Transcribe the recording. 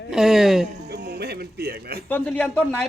เออ ก็มุงไม่ให้มันเปียกนะ ต้นทุเรียนต้นไหน